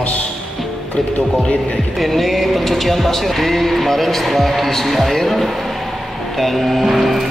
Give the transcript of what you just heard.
Cryptocoryne kayak gitu. Ini pencucian pasir di kemarin setelah diisi air dan.